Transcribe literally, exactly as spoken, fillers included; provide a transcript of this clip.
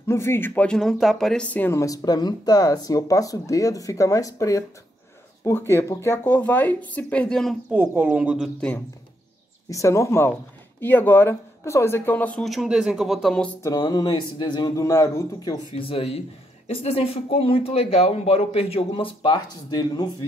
No vídeo pode não tá aparecendo, mas pra mim tá. Assim, eu passo o dedo, fica mais preto. Por quê? Porque a cor vai se perdendo um pouco ao longo do tempo. Isso é normal. E agora, pessoal, esse aqui é o nosso último desenho que eu vou tá mostrando, né? Esse desenho do Naruto que eu fiz aí. Esse desenho ficou muito legal, embora eu perdi algumas partes dele no vídeo.